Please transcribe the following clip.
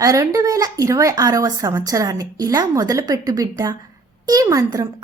2026వ సంవత్సరాన్ని ఇలా మొదలుపెట్టు బిడ్డ. ఈ మంత్రం.